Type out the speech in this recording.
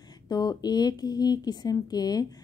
तो एक ही किस्म के।